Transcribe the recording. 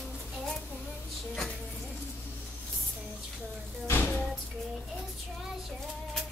Adventure. Search for the world's greatest treasure.